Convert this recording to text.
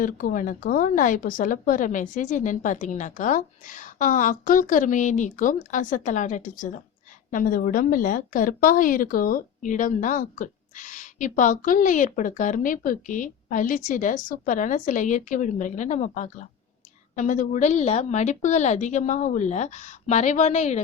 அனைவருக்கும் வணக்கம். நான் இப்போ சொல்ல போகிற மெசேஜ் என்னன்னு பார்த்தீங்கன்னாக்கா, அக்குள் கருமையை நீக்கும் அசத்தலான டிப்ஸ் தான். நமது உடம்புல கருப்பாக இருக்கும் இடம் தான் அக்குள். இப்போ அக்குளில் ஏற்படும் கருமை போக்கி பளிச்சிட சூப்பரான சில இயற்கை வழிமுறைகளை நம்ம பார்க்கலாம். நமது உடலில் மடிப்புகள் அதிகமாக உள்ள மறைவான